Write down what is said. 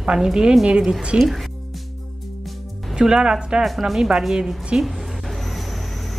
পানি দিয়ে নেড়ে দিচ্ছি। চুলার আঁচটা এখন আমি বাড়িয়ে দিচ্ছি।